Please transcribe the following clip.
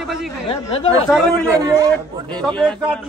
सब एक साथ।